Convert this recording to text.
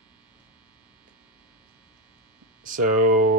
So